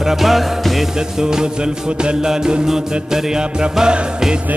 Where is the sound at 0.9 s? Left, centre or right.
Centre.